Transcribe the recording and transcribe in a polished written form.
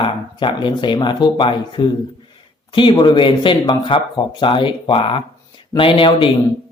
างจากเหรียญเสมาทั่วไปคือ ที่บริเวณเส้นบังคับขอบซ้ายขวา ในแนวดิ่ง